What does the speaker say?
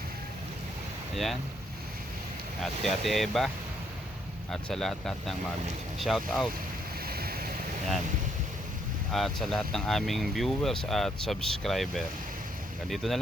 Ayan. At kay Ate Eva. At sa lahat-lahat ng mga minsan. Shout out. Ayan. At sa lahat ng aming viewers at subscriber. Hanggang dito na lang.